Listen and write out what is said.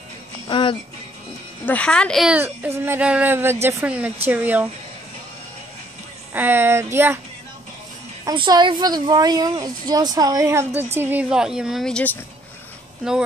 The hat is made out of a different material. And yeah. I'm sorry for the volume. It's just how I have the TV volume. Let me just lower.